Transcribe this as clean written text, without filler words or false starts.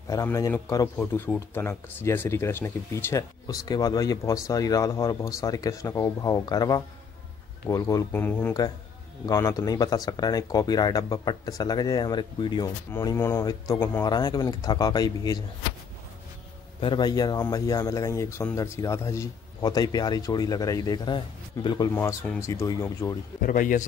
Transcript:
फिर हमने जन करो फोटो शूट तनक जय श्री कृष्ण के पीछे। उसके बाद भैया बहुत सारी राधा और बहुत सारे कृष्ण का भाव गरबा गोल गोल घूम घूम के। गाना तो नहीं बता सक रहा, नहीं कॉपीराइट अब पट्ट से लग जाए हमारे वीडियो में। मोनी मोनो इतो घुमा रहा है कि मैंने थका का ही भेज है। फिर भैया राम भैया हमें लगाई एक सुंदर सी राधा जी, बहुत ही प्यारी जोड़ी लग रही, देख रहा है बिल्कुल मासूम सी दो ही जोड़ी। फिर भैया।